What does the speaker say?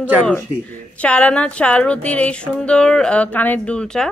4 রতি। 4 আনা 4 রতির এই সুন্দর কানের দুলটা।